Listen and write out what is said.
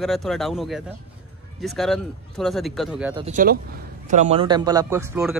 वगैरह थोड़ा डाउन हो गया था, जिस कारण थोड़ा सा दिक्कत हो गया था। तो चलो थोड़ा मनु टेम्पल आपको एक्सप्लोर।